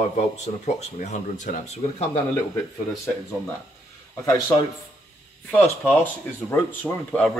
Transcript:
Volts and approximately 110 amps. So we're going to come down a little bit for the settings on that. Okay, so first pass is the route. So when we put our